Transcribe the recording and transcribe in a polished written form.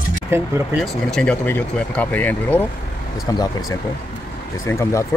10 Toyota Prius, we're going to change out the radio to Apple CarPlay Android Auto. This comes out very simple. This thing comes out first.